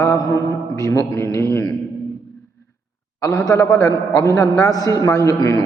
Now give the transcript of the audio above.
হুম বিমুমিনিন। আল্লাহ তাআলা বলেন, অমিনান নাসি মা ইউমিনু।